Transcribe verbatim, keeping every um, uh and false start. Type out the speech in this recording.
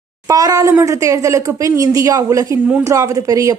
பாராளுமன்ற தேர்தலுக்கு பின் இந்தியா உலகின் மூன்றாவது பெரிய.